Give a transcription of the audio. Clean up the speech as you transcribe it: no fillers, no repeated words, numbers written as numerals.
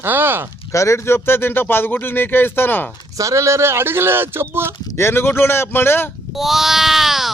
Correct చెప్తే తింటా, 10 గుడ్లు నీకే ఇస్తాను. సరేలేరే, అడిగిలే చెప్పు. ఎన్ని గుడ్లు ఉన్నాయి చెప్పమడి?